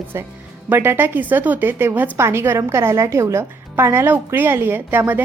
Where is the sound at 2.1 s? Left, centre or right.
Right.